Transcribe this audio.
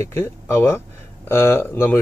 ಅವ ನಮ್ಮ.